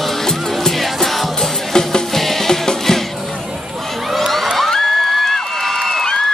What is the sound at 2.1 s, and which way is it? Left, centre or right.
Music, centre.